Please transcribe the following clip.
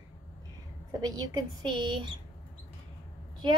So, but you can see